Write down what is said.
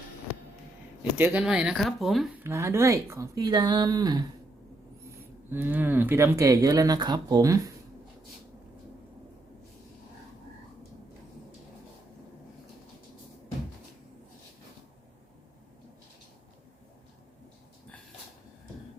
เดี๋ยวเจอกันใหม่นะครับผมลาด้วยของพี่ดำ พี่ดำแก่เยอะแล้วนะครับผม